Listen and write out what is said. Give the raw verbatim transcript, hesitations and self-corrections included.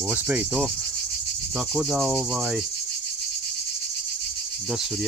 Gospe i to. Tako da ovaj da su.